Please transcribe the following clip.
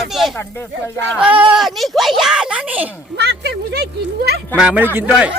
นี่ กันเด็กช่วยยา เออ นี่ช่วยย่านะนี่ มากจังไม่ได้กินเว้ย หมากไม่ได้กินด้วย